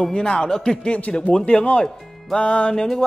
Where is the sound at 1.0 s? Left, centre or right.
Left.